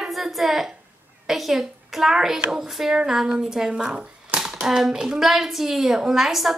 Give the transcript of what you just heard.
Dat het een beetje klaar is ongeveer. Nou, nog niet helemaal. Ik ben blij dat hij online staat.